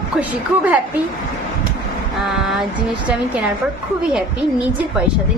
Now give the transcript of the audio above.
খুশি, খুব হ্যাপি। জিনিসটা আমি কেনার পর খুবই হ্যাপি, নিজের পয়সাতে।